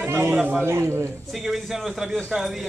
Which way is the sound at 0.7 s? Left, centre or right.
Right.